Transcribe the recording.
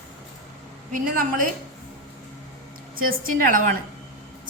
പിന്നെ നമ്മൾ ചെസ്റ്റിന്റെ അളവാണ്.